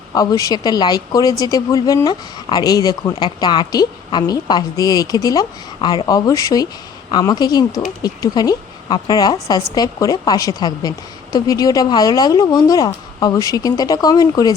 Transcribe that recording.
অবশ্যই একটা লাইক করে যেতে ভুলবেন না। আর এই দেখুন একটা আটি আমি পাশ দিয়ে রেখে দিলাম। আর অবশ্যই আমাকে কিন্তু একটুখানি আপনারা সাবস্ক্রাইব করে পাশে থাকবেন। তো ভিডিওটা ভালো লাগলো বন্ধুরা, অবশ্যই কিন্তু একটা কমেন্ট করে।